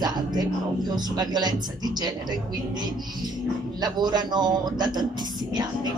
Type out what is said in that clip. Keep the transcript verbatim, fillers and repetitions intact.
Proprio sulla violenza di genere, quindi lavorano da tantissimi anni.